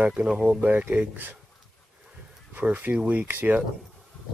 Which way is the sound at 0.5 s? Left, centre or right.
Right.